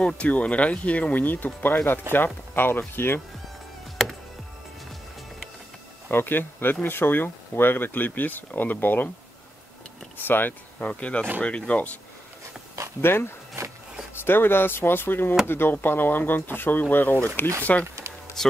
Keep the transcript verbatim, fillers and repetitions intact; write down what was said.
To you, and right here we need to pry that cap out of here. Okay, let me show you where the clip is on the bottom side. Okay, that's where it goes. Then stay with us. Once we remove the door panel, I'm going to show you where all the clips are. So